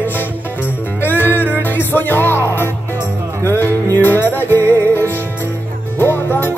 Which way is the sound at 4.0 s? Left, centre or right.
Left.